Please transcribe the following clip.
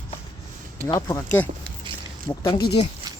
이거 앞으로 갈게. 목 당기지?